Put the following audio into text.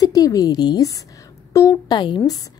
Varies 2 times.